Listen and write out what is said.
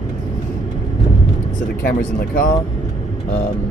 So the camera's in the car.